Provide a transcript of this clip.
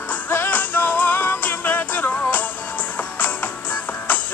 There's no argument at all.